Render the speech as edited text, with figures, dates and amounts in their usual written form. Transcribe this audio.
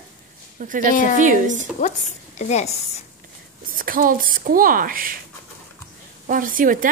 Looks like that's the fuse. What's this? It's called squash. We'll have to see what that